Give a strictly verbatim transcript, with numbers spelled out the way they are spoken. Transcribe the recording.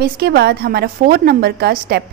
इसके बाद हमारा फोर नंबर का स्टेप।